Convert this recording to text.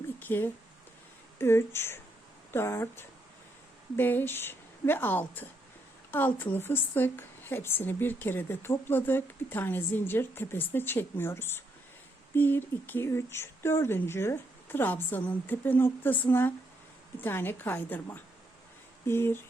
2, 3, 4, 5 ve 6. Altılı fıstık, hepsini bir kere de topladık. Bir tane zincir tepesine çekmiyoruz. 1, 2, 3, 4. Trabzanın tepe noktasına bir tane kaydırma. 1,